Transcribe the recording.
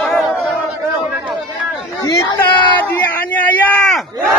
Kita dianiaya.